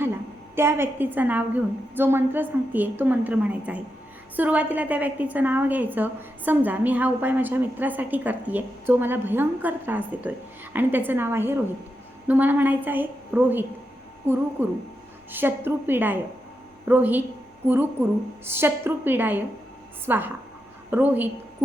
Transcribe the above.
त्या व्यक्तीचं नाव घेऊन जो मंत्र सांगते तो मंत्र म्हणायचा आहे. सुरुवातीला त्या व्यक्तीचं नाव घ्यायचं. समजा मी हा उपाय माझ्या मित्रासाठी करते जो मला भयंकर त्रास देतोय आणि त्याचं नाव आहे रोहित. तुम्हाला म्हणायचं आहे, रोहित कुरु कुरु शत्रुपीडाय, रोहित कुरु कुरु शत्रुपीडाय स्वाहा, रोहित.